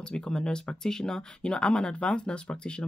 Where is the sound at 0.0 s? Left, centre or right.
Left.